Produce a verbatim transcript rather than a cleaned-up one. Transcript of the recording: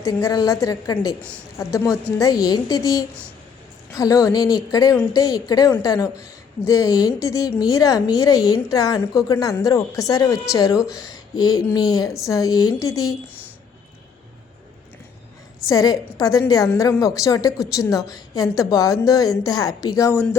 తింగరల్లా తిరగకండి, అర్థమవుతుందా? ఏంటిది? హలో, నేను ఇక్కడే ఉంటే ఇక్కడే ఉంటాను. దే ఏంటిది? మీరా మీరా ఏంట్రా అనుకోకుండా అందరూ ఒక్కసారి వచ్చారు. ఏ మీ ఏంటిది? సరే పదండి, అందరం ఒకచోటే కూర్చుందాం. ఎంత బాగుందో, ఎంత హ్యాపీగా ఉందో.